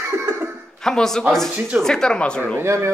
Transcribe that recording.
한 번 쓰고 아, 근데 진짜로. 색다른 마술로. 왜냐면.